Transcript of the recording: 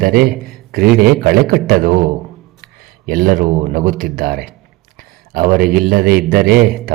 ಕ್ರೀಡೆ ಕಳೆಕಟ್ಟದು. ಎಲ್ಲರೂ ನಗುತ್ತಿದ್ದಾರೆ. ಅವರಿಗಿಲ್ಲದೆ ಇದ್ದರೆ.